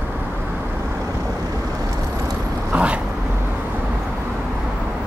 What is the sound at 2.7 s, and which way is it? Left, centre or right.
Vehicle, centre.